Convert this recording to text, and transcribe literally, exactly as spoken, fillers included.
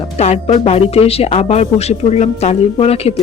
তারপর বাড়িতে এসে আবার বসে পড়লাম তালের বড়া খেতে।